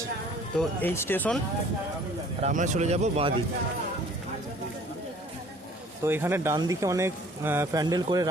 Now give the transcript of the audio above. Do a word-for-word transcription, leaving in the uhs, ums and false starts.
তো এই স্টেশন, আর আমরা চলে যাব বাঁ দিক। তো এখানে ডান দিকে অনেক প্যান্ডেল করে।